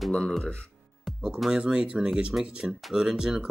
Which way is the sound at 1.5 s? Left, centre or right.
Centre.